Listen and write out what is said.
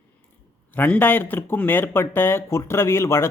2000க்கும் மேற்பட்ட குற்றவியல் வழக்கு.